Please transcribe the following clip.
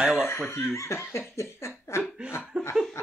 Dial up with you.